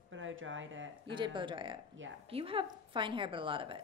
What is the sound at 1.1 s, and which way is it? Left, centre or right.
A woman's voice, centre.